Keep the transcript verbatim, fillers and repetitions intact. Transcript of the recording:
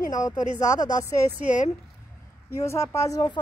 Na autorizada da C S M. E os rapazes vão fazer.